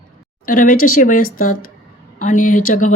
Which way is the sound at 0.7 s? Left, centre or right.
Left.